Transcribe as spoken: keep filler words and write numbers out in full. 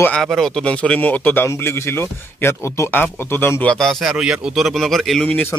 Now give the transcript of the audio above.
Up আৰু auto down, চৰি, মই অটো ডাউন বুলি কৈছিলোঁ। ইয়াত auto up, auto down দুটা আছে। আৰু ইয়াত অটোৰ আপোনালোকৰ এলুমিনেশ্যন।